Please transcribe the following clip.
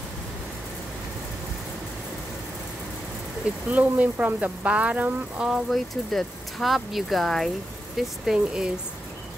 It's blooming from the bottom all the way to the top, you guys. This thing is